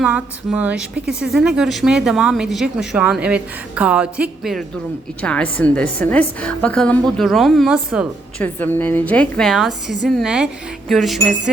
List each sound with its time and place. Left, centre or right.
0.0 s speech: centre
8.5 s speech: centre